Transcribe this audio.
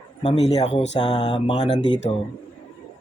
Mamili ako sa mga nandito.